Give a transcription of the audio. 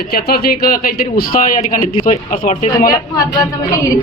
त्याचाच एक काहीतरी उत्साह या ठिकाणी दिसतोय असं वाटतंय तुम्हाला? सगळ्यात महत्त्वाचं म्हणजे.